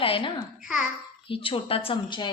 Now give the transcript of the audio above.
आहे ना? हा. ही छोटा चमचा आहे.